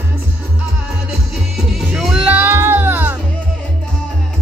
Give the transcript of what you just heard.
¡Chulada!